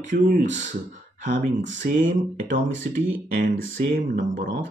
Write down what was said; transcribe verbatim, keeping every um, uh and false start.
Molecules having same atomicity and same number of.